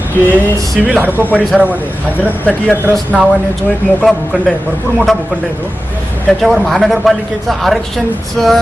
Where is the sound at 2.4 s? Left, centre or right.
Left.